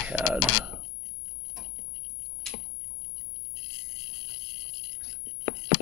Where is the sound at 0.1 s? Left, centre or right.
Right.